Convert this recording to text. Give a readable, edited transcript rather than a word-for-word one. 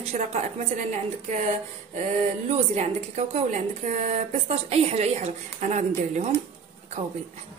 شي رقائق، مثلا عندك اللوز، الا عندك الكاوكاو، ولا عندك pistache، اي حاجة اي حاجة. أنا غادي ندير لهم كاوبيل.